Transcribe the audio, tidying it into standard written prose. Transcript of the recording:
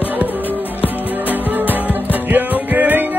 Y aunque venga.